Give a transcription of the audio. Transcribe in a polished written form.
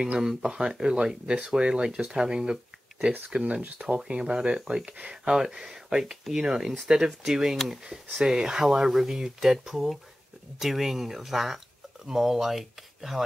Them behind, like this way, like just having the disc and then just talking about it, like how it, like, you know, instead of doing, say, how I reviewed Deadpool, doing that more like how